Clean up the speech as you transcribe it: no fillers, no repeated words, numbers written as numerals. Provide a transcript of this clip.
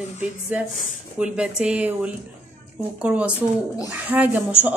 البيتزا والباتيه والكرواسون وحاجه ما شاء.